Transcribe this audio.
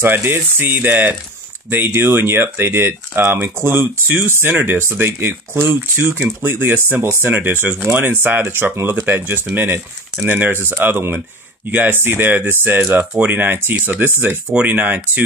So I did see that they do, and yep, they did include two center diffs. So they include two completely assembled center diffs. There's one inside the truck, and we'll look at that in just a minute. And then there's this other one. You guys see there, this says 49T. So this is a 49-2.